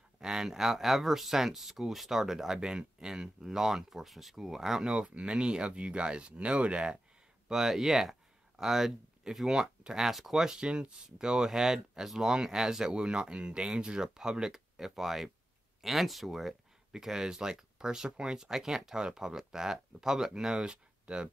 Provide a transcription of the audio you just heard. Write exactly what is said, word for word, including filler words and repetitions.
And ever since school started, I've been in law enforcement school. I don't know if many of you guys know that, but yeah, uh, if you want to ask questions, go ahead, as long as it will not endanger the public if I answer it, because, like, pressure points, I can't tell the public that. The public knows the